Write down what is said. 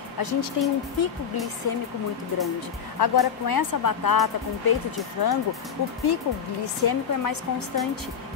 A gente tem um pico glicêmico muito grande. Agora, com essa batata, com o peito de frango, o pico glicêmico é mais constante.